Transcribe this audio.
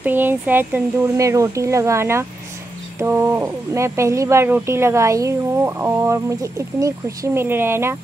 Experience है तंदूर में रोटी लगाना। तो मैं पहली बार रोटी लगाई हूँ और मुझे इतनी खुशी मिल रही है ना।